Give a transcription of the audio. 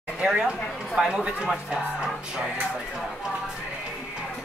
Area. If I move it too much, it's gonna snap. So I just like, you know.